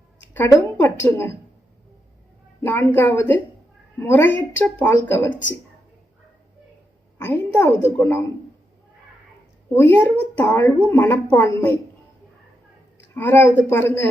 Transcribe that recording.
கடும் பற்றுங்க. நான்காவது முறையற்ற பால் கவர்ச்சி. ஐந்தாவது குணம் உயர்வு தாழ்வு மனப்பான்மை. ஆறாவது பாருங்க.